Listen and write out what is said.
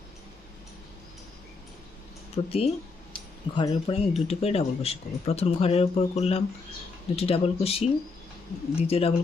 প্রতি ঘরের উপর আমি দুটি করে ডাবল ক্রোশি করব। প্রথম ঘরের উপর করলাম দুটি ডাবল ক্রোশি, দ্বিতীয় ডাবল।